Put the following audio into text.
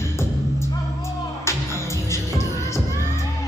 I don't usually do this, but.